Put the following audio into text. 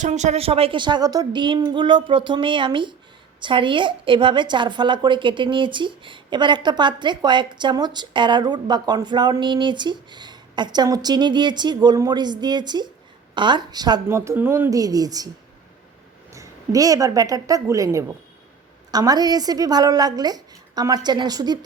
সংসারে সবাইকে স্বাগত। ডিমগুলো প্রথমেই আমি ছাড়িয়ে এভাবে চার ফালা করে কেটে নিয়েছি। এবার একটা পাত্রে কয়েক চামচ অ্যারারুট বা কর্নফ্লাওয়ার নিয়ে নিয়েছি, এক চামচ চিনি দিয়েছি, গোলমরিচ দিয়েছি আর স্বাদ মতো নুন দিয়ে দিয়েছি। দিয়ে এবার ব্যাটারটা গুলে নেব। আমার এই রেসিপি ভালো লাগলে আমার চ্যানেল সুদীপ্ত।